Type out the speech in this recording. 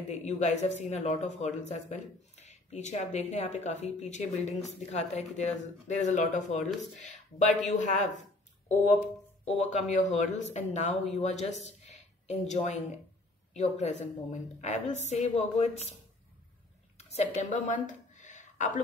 You guys have seen a lot of hurdles as well. पीछे आप देख रहे हैं, यहाँ पे काफी पीछे बिल्डिंग्स दिखाता है कि there is a lot of hurdles, but you have overcome your hurdles and now you are just enjoying your present moment. I will say, Virgo, it's September month. आप लोग।